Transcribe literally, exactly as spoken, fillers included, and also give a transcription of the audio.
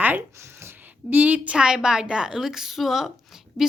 Bir çay bardağı ılık su, bir